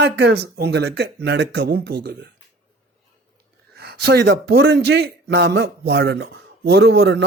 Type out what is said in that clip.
Miracles உங்களுக்கு நடக்கவும் போகுது. ஸோ இதை புரிஞ்சு நாம் வாழணும். ஒரு ஒரு.